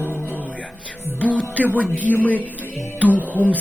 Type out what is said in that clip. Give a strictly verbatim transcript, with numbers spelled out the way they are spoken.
Будьте водіми Духом.